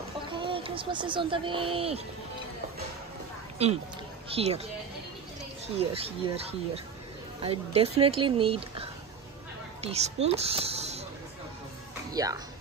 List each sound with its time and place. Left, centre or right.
0.4 s speech: centre
3.6 s speech: centre
5.8 s speech: centre
12.1 s speech: centre